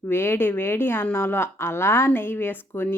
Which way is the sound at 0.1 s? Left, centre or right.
Left.